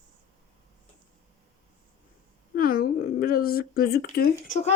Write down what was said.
Ha, birazcık gözüktü. Çok.